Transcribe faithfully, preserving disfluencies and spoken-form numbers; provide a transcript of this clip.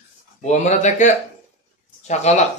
Buvamurod aka chaqaloq.